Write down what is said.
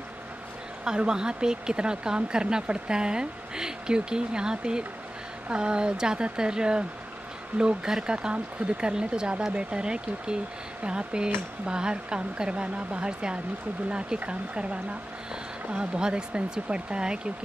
और वहाँ पे कितना काम करना पड़ता है, क्योंकि यहाँ पे ज़्यादातर लोग घर का काम खुद कर लें तो ज़्यादा बेटर है, क्योंकि यहाँ पे बाहर काम करवाना, बाहर से आदमी को बुला के काम करवाना बहुत एक्सपेंसिव पड़ता है, क्योंकि।